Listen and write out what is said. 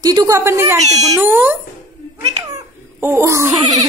टीटू को अपन नहीं जानते। गुन्नू ओ।